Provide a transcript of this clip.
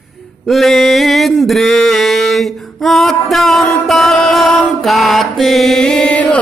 Lindri ngadang teleng.